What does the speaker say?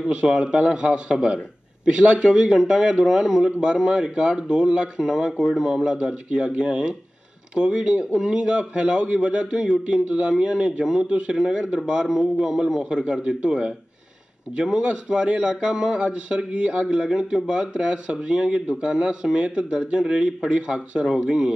सवाल पहला खास खबर। पिछला 24 घंटा के दौरान मुल्क भर में रिकॉर्ड 2 लाख नवा कोविड मामला दर्ज किया गया है। कोविड-19 का फैलाव की वजह तो यूटी इंतजामिया ने जम्मू तो श्रीनगर दरबार मूव को अमल मुअख्खर कर दितो है। जम्मू का सतवारी इलाका में अज सरगी अग लगने तो बाद त्रै सब्जियां की दुकाना समेत दर्जन रेहड़ी फड़ी खाकसर हो गई है।